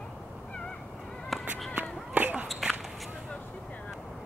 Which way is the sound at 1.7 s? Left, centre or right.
Right.